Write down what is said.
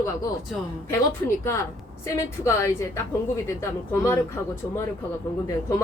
가고 그쵸. 배고프니까 세멘트가 이제 딱 공급이 된다면 고마룩하고 조마룩하고 공급되는.